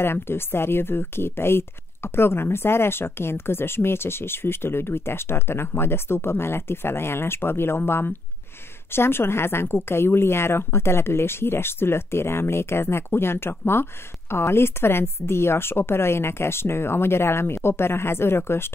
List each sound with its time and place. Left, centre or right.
0.0 s a woman's voice: left